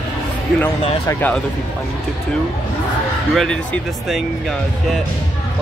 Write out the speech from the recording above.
You know, Nash, I got other people on YouTube too. You ready to see this thing get?